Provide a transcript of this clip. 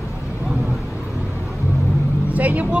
Sa inyo po.